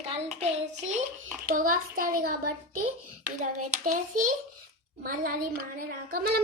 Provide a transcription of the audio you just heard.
కలిపేసి పొగ వస్తుంది కాబట్టి ఇలా పెట్టేసి మళ్ళీ అది మానేదాకా మళ్ళీ.